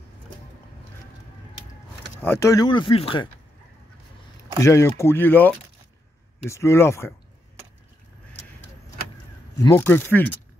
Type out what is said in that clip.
Attends, il est où le fil, frère? Déjà, il y a un collier là. Laisse-le là, frère. Il manque un fil.